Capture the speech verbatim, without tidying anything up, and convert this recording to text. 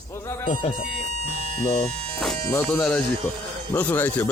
Pozdrawiam wszystkich. No, no to na razie. No słuchajcie.